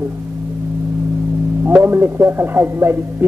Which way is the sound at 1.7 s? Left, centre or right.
Right.